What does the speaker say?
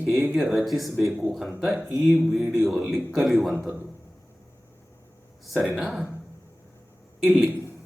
ಹೇಗೆ ರಚಿಸಬೇಕು ಅಂತ ಈ ವಿಡಿಯೋಲ್ಲಿ ಕಲಿಯುವಂಥದ್ದು, ಸರಿನಾ? ಇಲ್ಲಿ.